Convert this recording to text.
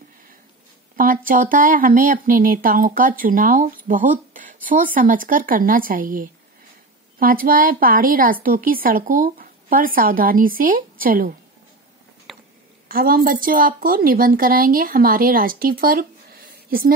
चौथा है, हमें अपने नेताओं का चुनाव बहुत सोच समझकर करना चाहिए। पांचवा है, पहाड़ी रास्तों की सड़कों पर सावधानी से चलो। अब हम बच्चों आपको निबंध कराएंगे हमारे राष्ट्रीय पर्व। इसमें।